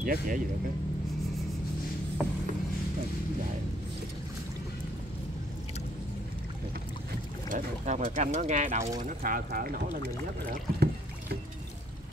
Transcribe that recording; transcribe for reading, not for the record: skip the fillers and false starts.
Vớt dễ gì được á. Để làm sao mà canh nó ngay đầu nó khờ khờ nổi lên mình vớt nó được.